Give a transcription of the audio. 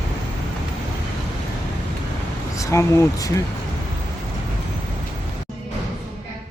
357.